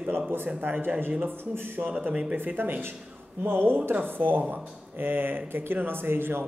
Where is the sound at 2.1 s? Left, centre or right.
Right.